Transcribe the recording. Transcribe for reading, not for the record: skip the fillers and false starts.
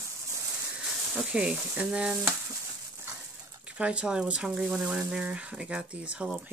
Okay, and then you can probably tell I was hungry when I went in there. I got these Hello.